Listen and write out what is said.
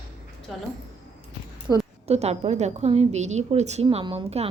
চলো। তো তারপরে দেখো আমি বেরিয়ে পড়েছি মাম্মামকে।